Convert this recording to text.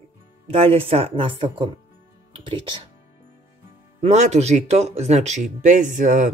Dalje sa nastavkom priče. Mlado žito, znači bez